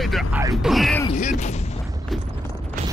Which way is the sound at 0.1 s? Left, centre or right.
Centre.